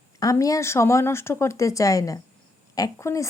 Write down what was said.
আমি আর সময় নষ্ট করতে চাই না, এক্ষুনি।